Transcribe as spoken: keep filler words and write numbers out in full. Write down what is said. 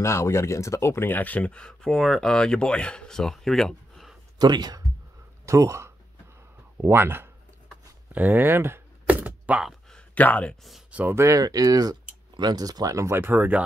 Now we got to get into the opening action for uh, your boy. So here we go. Three, two, one, and bop. Got it. So there is Ventus Platinum Vipera.